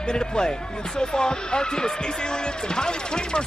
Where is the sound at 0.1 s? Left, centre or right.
Left.